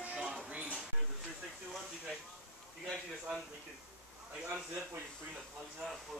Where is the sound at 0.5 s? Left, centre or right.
Right.